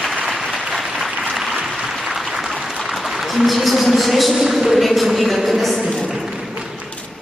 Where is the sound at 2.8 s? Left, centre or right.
Centre.